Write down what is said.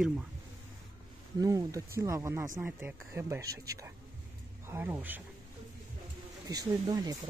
Фірма. Ну, до тіла вона, знаєте, як хебешечка. Хороша. Пішли далі.